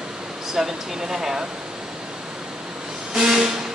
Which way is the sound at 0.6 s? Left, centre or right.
Centre.